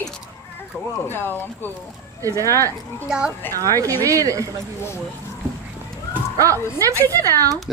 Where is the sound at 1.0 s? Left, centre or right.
Left.